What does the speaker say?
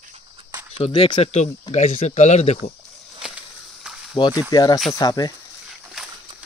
सो देख सकते हो गाइस, इसका कलर देखो, बहुत ही प्यारा सा सांप है।